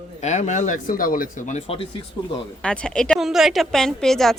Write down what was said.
M L XL double XL, মানে 46 পর্যন্ত হবে। আচ্ছা, এটা সুন্দর একটা প্যান্ট পেয়ে যাচ্ছে।